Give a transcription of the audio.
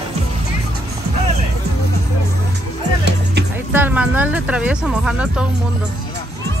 Ahí está el Manuel de Travieso mojando a todo el mundo.